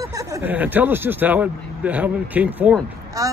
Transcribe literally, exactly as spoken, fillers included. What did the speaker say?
And tell us just how it, how it came formed.